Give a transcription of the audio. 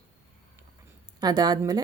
ಅದಾದಮೇಲೆ.